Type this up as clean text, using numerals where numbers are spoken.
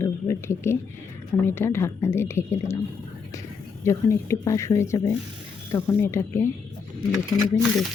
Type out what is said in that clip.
সুন্দরভাবে ঢেকে আমি এটা ঢাকনা দিয়ে ঢেকে দিলাম। যখন একটি পাশ হয়ে যাবে তখন এটাকে দেখে নেবেন।